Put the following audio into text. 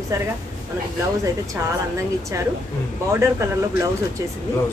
చూసారుగా మనకు బ్లౌజ్ అయితే చాలా అందంగా ఇచ్చారు. బార్డర్ కలర్ లో బ్లౌజ్ వచ్చేసింది.